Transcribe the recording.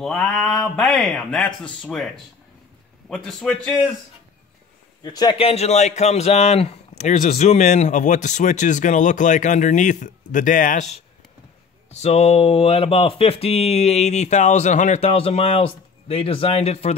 Bam, that's the switch. What the switch is, your check engine light comes on. Here's a zoom in of what the switch is going to look like underneath the dash. So at about 50, 80,000, 100,000 miles, they designed it for